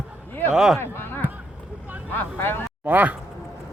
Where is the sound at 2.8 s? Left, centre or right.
Right.